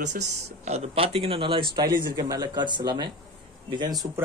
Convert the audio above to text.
Dresses. அது பார்த்தீங்கன்னா நல்லா ஸ்டைலிஷ் இருக்கு. மேலே கட்ஸ் எல்லாமே டிசைன் சூப்பரா.